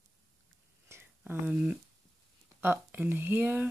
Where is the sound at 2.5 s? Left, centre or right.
Right.